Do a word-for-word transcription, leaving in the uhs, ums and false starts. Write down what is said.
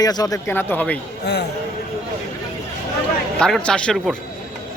আছে, অতএব কেনা তো হবেই। হ্যাঁ। টার্গেট চারশোর উপর।